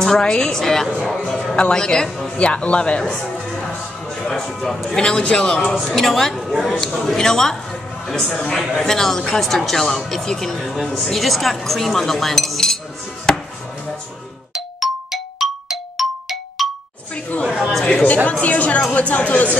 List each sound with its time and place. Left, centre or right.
0.0 s speech: centre
2.3 s speech: left
5.8 s speech: centre
6.5 s speech: centre
6.8 s speech: centre
13.3 s chopping: centre
14.8 s clang: centre
17.1 s chatter: left
17.5 s a sound: centre
18.0 s speech: left